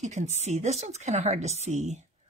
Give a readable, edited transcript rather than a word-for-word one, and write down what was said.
You can see, this one's kind of hard to see.